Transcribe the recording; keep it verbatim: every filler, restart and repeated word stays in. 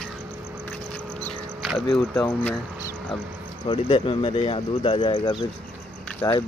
अभी उठा हूँ मैं, अब थोड़ी देर में मेरे यहाँ दूध आ जाएगा, फिर चाय।